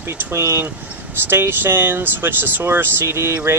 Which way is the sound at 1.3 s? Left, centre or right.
Right.